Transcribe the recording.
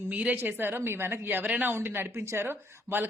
మీరే చేశారో, మీ వెనక ఎవరైనా ఉండి నడిపించారో వాళ్ళ.